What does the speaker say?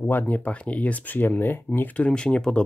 Ładnie pachnie i jest przyjemny. Niektórym się nie podoba.